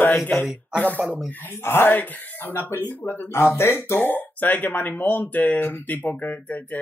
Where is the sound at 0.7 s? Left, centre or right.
Left.